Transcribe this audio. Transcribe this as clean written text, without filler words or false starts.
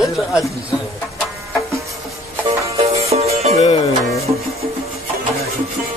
Heç.